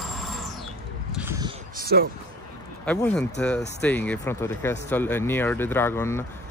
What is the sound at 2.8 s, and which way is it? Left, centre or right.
Speech, centre.